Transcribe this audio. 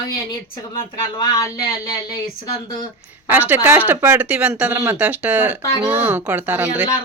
ಏನ್ ಇಸ್ಕೊಂಬಂತ್ರಲ್ವಾ, ಅಲ್ಲೇ ಅಲ್ಲೇ ಅಲ್ಲೇ ಇಸ್ಕೊಂಡು. ಅಷ್ಟು ಕಷ್ಟ ಪಡ್ತೀವಿ ಅಂತಂದ್ರ ಮತ್ತ ಅಷ್ಟ ಕೊಡ್ತಾರಲ್ರಿ. ಎಲ್ಲಾರು.